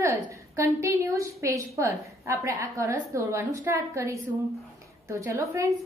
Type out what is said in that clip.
જ continuous page પર આપણે આ કળશ દોરવાનું સ્ટાર્ટ કરીશું. તો ચલો ફ્રેન્ડ્સ.